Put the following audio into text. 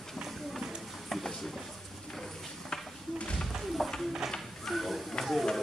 Kiitos siitä.